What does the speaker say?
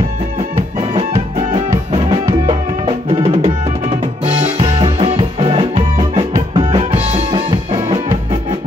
(no speech)